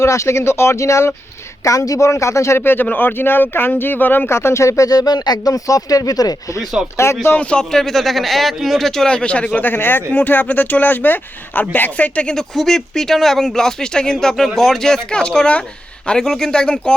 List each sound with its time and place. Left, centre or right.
0.0 s speech: left
2.6 s speech: left
4.3 s speech: left
6.9 s speech: left
7.3 s a man's voice: left
7.7 s speech: centre
9.6 s speech: left
12.3 s speech: centre